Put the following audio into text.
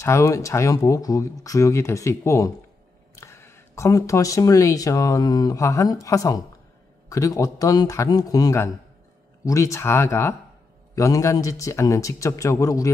자연보호 구역이 될 수 있고, 컴퓨터 시뮬레이션화한 화성, 그리고 어떤 다른 공간, 우리 자아가 연관짓지 않는 직접적으로 우리의